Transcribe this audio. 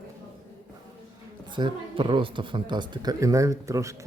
Це просто фантастика. І навіть трошки.